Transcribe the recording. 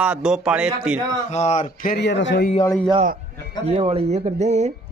दो पाले तीन। और फिर ये रसोई वाली या ये वाली ये कर देंगे।